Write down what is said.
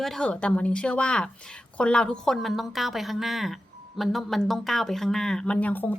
อเถอะแต่หมอนิ้งเชื่อว่า คนเราทุกคนมันต้องก้าวไปข้างหน้า มันต้องก้าวไปข้างหน้า มันยังคง